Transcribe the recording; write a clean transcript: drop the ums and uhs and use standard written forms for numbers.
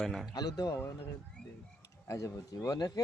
না। আলু দেওয়া হয় অনেকে দেয়। আচ্ছা, বুঝছি। অনেকে।